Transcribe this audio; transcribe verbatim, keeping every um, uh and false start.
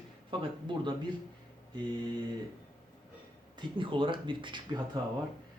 Fakat burada bir e, teknik olarak bir küçük bir hata var.